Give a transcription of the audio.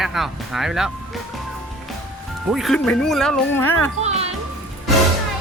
อ้าวหายไปแล้ว อุ้ยขึ้นไปนู่นแล้วลงมา ขวาน